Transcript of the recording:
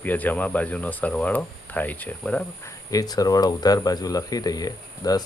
રૂપિયા જમા બાજુનો સરવાળો થાય છે, બરાબર? એ જ સરવાળો ઉધાર બાજુ લખી દઈએ. 10.